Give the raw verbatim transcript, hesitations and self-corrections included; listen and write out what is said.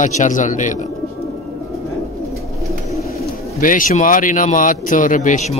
अच्छा रिजल्ट है। बेशुमार इनामात और बेशुमार।